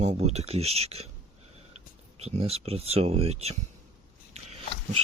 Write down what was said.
Мав бути кліщик. Тут не спрацьовують. Ну,